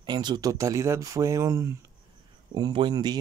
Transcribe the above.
En su totalidad fue un buen día.